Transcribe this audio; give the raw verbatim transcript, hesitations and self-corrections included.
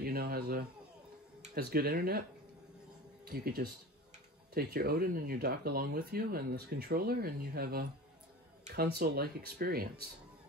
You know has a has good internet. You could just take your Odin and your dock along with you and this controller, and you have a console-like experience.